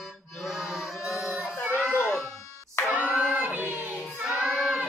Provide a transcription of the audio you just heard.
ग ग. आता रे दोन. सा रे सा.